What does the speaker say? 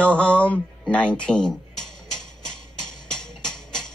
Go home, 19.